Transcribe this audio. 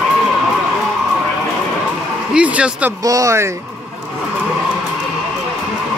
He's just a boy.